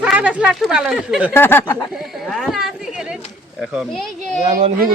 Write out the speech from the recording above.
এখন।